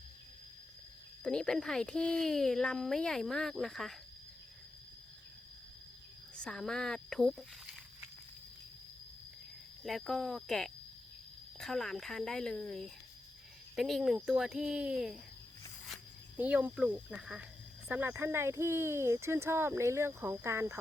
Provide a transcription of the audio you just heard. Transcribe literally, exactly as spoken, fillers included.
ตัวนี้เป็นไผ่ที่ลำไม่ใหญ่มากนะคะ สามารถทุบ แล้วก็แกะ ข้าวหลามทานได้เลย เป็นอีกหนึ่งตัวที่ นิยมปลูกนะคะสำหรับท่านใดที่ชื่นชอบในเรื่องของการเผา